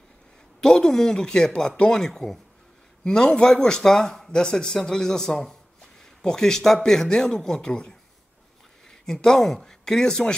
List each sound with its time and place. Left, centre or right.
0.6 s a man's voice: centre
9.0 s a man's voice: centre